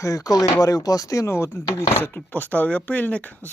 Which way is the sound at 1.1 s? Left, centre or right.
Left.